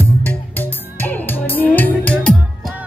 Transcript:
ए Ganesh.